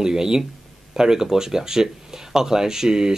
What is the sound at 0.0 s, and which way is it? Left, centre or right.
Speech, centre.